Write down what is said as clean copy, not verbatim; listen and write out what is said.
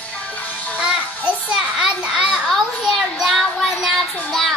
And I all hear that one after that.